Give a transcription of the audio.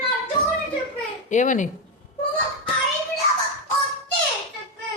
ఏమని?